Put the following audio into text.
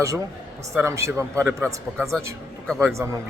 Postaram się Wam parę prac pokazać. Tu kawałek za mną.